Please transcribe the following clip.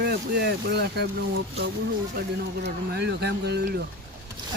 PI પેલા સાહેબને હું હપ્તો આપું છું, ઉપાધિ ન કરો તમે. હેલ્યો, કામ કરી લ્યો.